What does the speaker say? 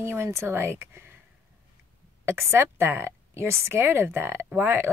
Continuing to, like, accept that. You're scared of that. Why?